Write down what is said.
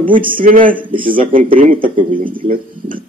Будете стрелять? Если закон примут, такой будем стрелять.